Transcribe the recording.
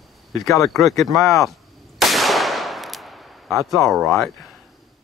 He's got a crooked mouth. That's all right.